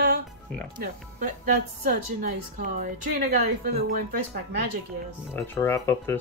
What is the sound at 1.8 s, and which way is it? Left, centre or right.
A woman's voice, right.